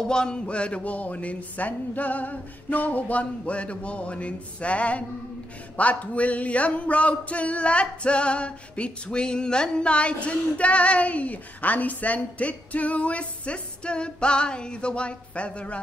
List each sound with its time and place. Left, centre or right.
0.1 s speech: centre